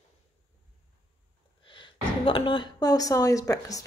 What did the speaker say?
So we've got a nice, well-sized breakfast.